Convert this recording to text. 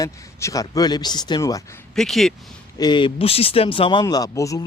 Çıkar. Böyle bir sistemi var. Peki bu sistem zamanla bozuldu.